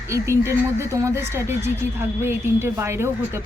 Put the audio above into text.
এই তিনটের মধ্যে তোমাদের স্ট্র্যাটেজি কী থাকবে, এই তিনটের বাইরেও হতে।